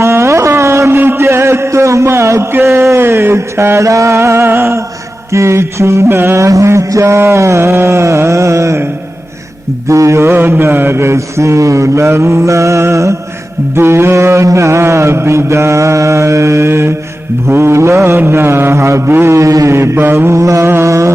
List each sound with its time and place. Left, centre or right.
0.0 s carnatic music: right
0.9 s a sound: right
2.5 s a sound: right
5.3 s mantra: right
6.1 s mantra: right
7.6 s a sound: right
9.9 s mantra: right
10.3 s mantra: right
13.7 s mantra: right
19.0 s a sound: right
19.3 s mantra: right
20.7 s mantra: right